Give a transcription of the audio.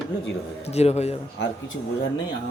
Zero হয়ে যাবে। Zero হয়ে যাবে। আর কিছু বোঝার নেই।